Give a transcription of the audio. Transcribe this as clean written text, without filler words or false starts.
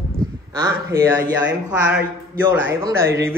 Đó, thì giờ em Khoa vô lại vấn đề review.